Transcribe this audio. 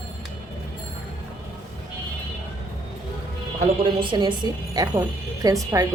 ভালো করে মুছে নিয়েছি। এখন ফ্রেঞ্চ ফ্রাই।